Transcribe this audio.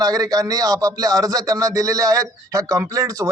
नागरिकांनी आपापले अर्ज त्यांना दिलेले आहेत. ह्या कंप्लेंट्स.